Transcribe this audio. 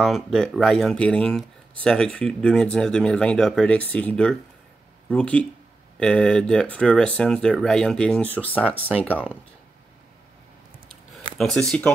De Ryan Poehling, sa recrue 2019-2020 de Upper Deck Série 2. Rookie de Fluorescence de Ryan Poehling sur 150. Donc, c'est ce qui